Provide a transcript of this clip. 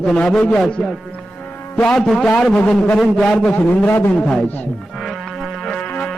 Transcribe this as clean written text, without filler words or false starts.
આવી ગયા છે. ત્યારથી ચાર ભજન કરીને ત્યાર પછી નિંદ્રાધીન થાય છે.